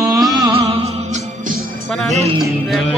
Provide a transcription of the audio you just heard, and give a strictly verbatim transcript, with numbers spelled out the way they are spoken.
Banana.